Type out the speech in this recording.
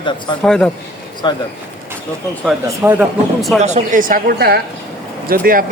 ছয় দাঁত। ছয় দাঁত, নতুন ছয় দাঁত। ছয় দাঁত, নতুন ছয় দাঁত। দর্শক, এই ছাগলটা যদি।